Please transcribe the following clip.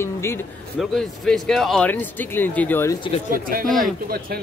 Indeed मेरे को इसका ऑरेंज स्टिक लेनी चाहिए, ऑरेंज स्टिक अच्छी होती है।